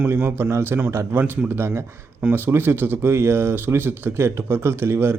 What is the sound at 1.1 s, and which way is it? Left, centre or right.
Speech, right.